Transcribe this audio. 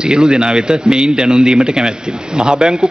සියලු දෙනා වෙත මෙයින් දැනුම් දීමට කැමැත්තෙමි. මහ බැංකු.